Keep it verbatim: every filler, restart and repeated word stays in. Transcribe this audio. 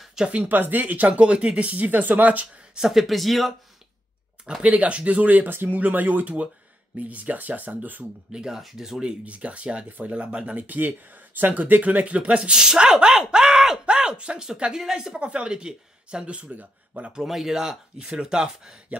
Tu as fait une passe D et tu as encore été décisif dans ce match. Ça fait plaisir. Après, les gars, je suis désolé parce qu'il mouille le maillot et tout, hein. Mais Ulysse Garcia, c'est en dessous. Les gars, je suis désolé. Ulysse Garcia, des fois, il a la balle dans les pieds. Tu sens que dès que le mec le presse, oh, oh, oh, oh, tu sens qu'il se cague. Il est là, il sait pas quoi faire avec les pieds. C'est en dessous, les gars. Voilà, pour le moment, il est là, il fait le taf. Il y a